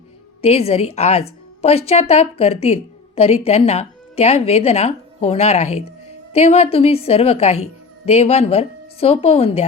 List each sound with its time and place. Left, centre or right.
0.4 s a woman's voice: centre